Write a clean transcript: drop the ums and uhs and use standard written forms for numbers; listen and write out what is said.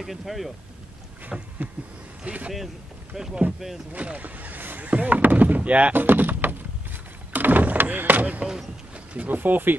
Ontario. Seaplanes, freshwater planes, the whole lot. Yeah. He's about 4 feet.